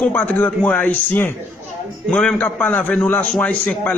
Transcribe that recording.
Konpatriyòt mwen ayisyen, mwen menm k ap pale avè nou la, se yon ayisyen k pale.